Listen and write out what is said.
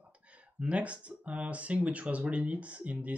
Next thing which was really neat in